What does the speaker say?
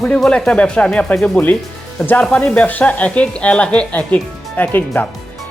Profitable একটা ব্যবসা। আমি আপনাকে বলি, জারপানি ব্যবসা এক এক এলাকায় এক এক দাম।